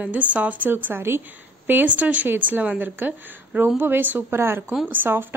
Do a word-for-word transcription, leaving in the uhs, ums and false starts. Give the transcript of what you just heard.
வந்து soft silk saree pastel ஷேட்ஸில் வந்திருக்கு. ரொம்பவே சூப்பராக இருக்கும். சாஃப்டாக.